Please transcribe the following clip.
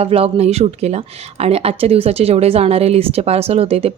Vlog नाही shoot केला आणि आजच्या दिवसाचे जेवढे जाणारे लिस्टचे पार्सल होते ते.